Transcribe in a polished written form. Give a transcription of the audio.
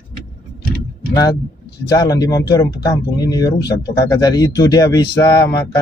Nah, jalan di mamtua dong pung kampung ini rusak to, kaka. Jadi itu dia bisa makan